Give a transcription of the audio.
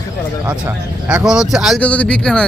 আচ্ছা, এখন হচ্ছে আজকে যদি বিক্রি হয়।